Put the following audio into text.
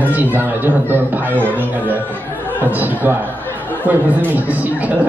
很紧张哎，就很多人拍我，那种感觉很奇怪。我也不是明星，可是。